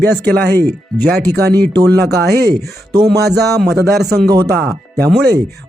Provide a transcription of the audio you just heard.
अभ्यास केला आहे. ज्या ठिकाणी टोलनाका आहे तो माझा मतदारसंघ होता, त्यामुळे.